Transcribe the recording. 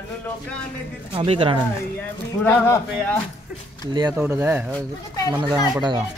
अभी कराना है। लिया तो उड़ गए, मन जाना पड़ेगा।